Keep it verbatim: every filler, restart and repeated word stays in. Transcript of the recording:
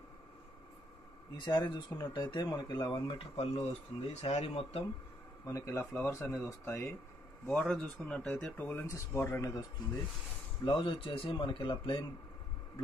ఈ శారీ చూసుకున్నట్టయితే మనకి ఇలా వన్ మీటర్ పళ్ళు వస్తుంది. శారీ మొత్తం మనకి ఇలా ఫ్లవర్స్ అనేది వస్తాయి. బార్డర్ చూసుకున్నట్టయితే twelve inches border అనేది వస్తుంది. బ్లౌజ్ వచ్చేసి మనకి ఇలా ప్లెయిన్.